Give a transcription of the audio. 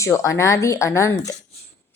અનાદિ અનંત.